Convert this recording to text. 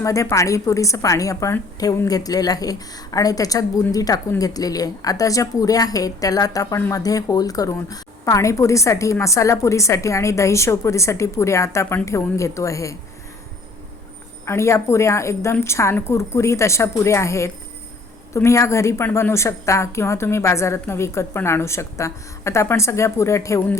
मध्ये पाणीपुरीचं पाणी आपण ठेवून घेतलेलं आहे आणि त्याच्यात बुंदी टाकून घेतलेली आहे. आता ज्या पुऱ्या आहेत त्याला आता आपण मध्ये होल करून पाणीपुरीसाठी, मसालापुरीसाठी आणि दही शेवपुरीसाठी पुऱ्या आता आपण ठेवून घेतो आहे. आणि या पुऱ्या एकदम छान कुरकुरीत अशा पुऱ्या आहेत. तुम्ही या घरी पण बनवू शकता किंवा तुम्ही बाजारातनं विकत पण आणू शकता. आता आपण सगळ्या पुऱ्या ठेवून.